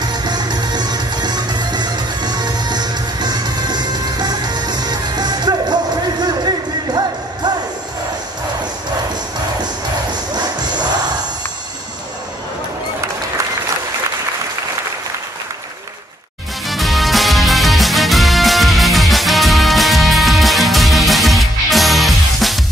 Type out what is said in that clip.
最后一次，一起嘿嘿。